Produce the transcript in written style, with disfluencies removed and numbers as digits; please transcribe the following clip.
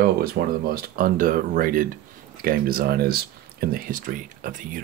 Was one of the most underrated game designers in the history of the universe.